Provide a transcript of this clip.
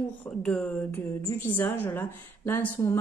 Du visage, là en ce moment.